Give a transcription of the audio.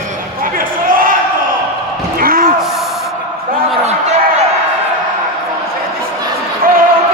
Fabio, solo alto!